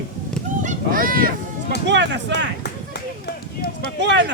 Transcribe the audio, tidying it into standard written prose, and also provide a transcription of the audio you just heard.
Молодец. Спокойно, Сань. Спокойно.